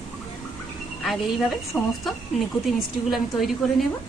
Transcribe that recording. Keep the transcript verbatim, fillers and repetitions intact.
আর এইভাবে সমস্ত নিকুতি মিষ্টিগুলো আমি তৈরি করে নেব।